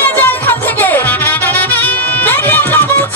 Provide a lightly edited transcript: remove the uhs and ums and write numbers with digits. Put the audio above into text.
যা এখান থেকে, বেরিয়ে যা।